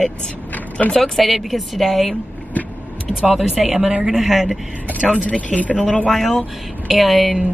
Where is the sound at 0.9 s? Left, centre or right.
Centre.